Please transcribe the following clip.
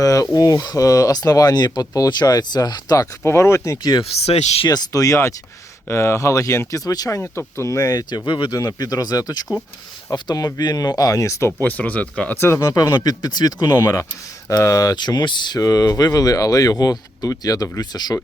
У основанні, получається, так, поворотники все ще стоять галогенки звичайні, тобто не ті, виведено під розеточку автомобільну. А, ні, стоп, ось розетка. А це, напевно, під підсвітку номера. Чомусь вивели, але його тут я дивлюся, що.